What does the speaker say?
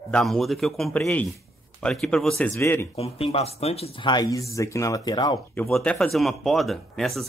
Da muda que eu comprei aí. Olha aqui para vocês verem como tem bastantes raízes aqui na lateral. Eu vou até fazer uma poda nessas